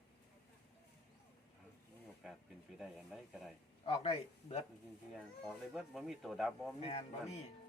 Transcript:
มีโอกาสเป็นไปได้อันใดก็ได้ ออกได้เบิด ทุกสิ่งทุกอย่างออกได้เบิดบ่มีตัวดับบ่มี แมนบ่มี